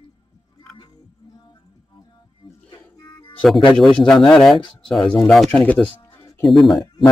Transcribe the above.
So congratulations on that, Axe. Sorry, I zoned out trying to get this. Can't believe my